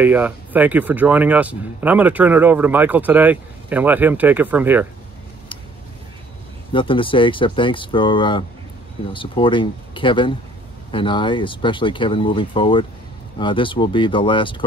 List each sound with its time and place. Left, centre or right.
0.0 s speech: centre
6.7 s speech: centre